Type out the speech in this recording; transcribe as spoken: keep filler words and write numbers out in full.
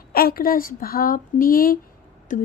একরাশ ভাব নিয়ে তুমি।